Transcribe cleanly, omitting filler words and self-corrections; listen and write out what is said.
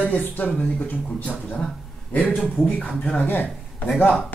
자리에 숫자로 넣으니까 좀 골치 아프잖아. 얘를 좀 보기 간편하게 내가.